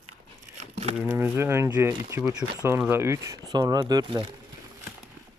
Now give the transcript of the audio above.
Ürünümüzü önce 2,5, sonra 3, sonra 4 ile.